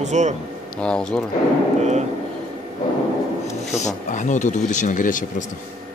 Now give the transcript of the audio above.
Узоры. А, узоры? Да. Ну, что там? А, ну тут вытащено горячее просто.